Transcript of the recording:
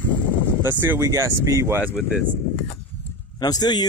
Let's see what we got speed-wise with this. And I'm still